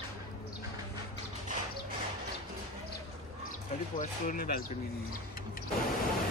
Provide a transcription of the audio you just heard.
खाली फर्स्ट फ्लोર में बाल्कनी नहीं है।